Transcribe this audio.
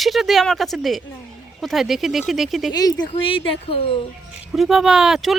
সেটা দে আমার কাছে দে। কোথায়? দেখি দেখি দেখি দেখি। এই দেখো, এই দেখো। ওরে বাবা, চলে।